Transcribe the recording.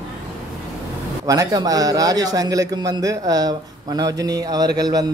வணக்கம். ராஜேஷ் அங்கிளுக்கும் வந்து மனோஜினி அவர்கள் வந்து.